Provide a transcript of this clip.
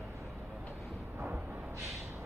(no speech)